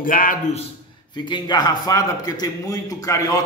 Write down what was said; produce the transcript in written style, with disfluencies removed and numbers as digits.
Fica engarrafada porque tem muito carioca.